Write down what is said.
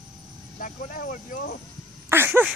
La cola se volvió.